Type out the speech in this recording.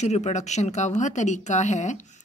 Reproduction का वह तरीका है।